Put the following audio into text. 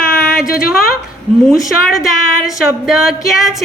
જોજો હો, મુશળધાર શબ્દ ક્યાં છે?